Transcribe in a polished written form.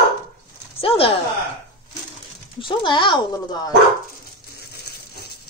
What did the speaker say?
Zelda! You're so loud, little dog.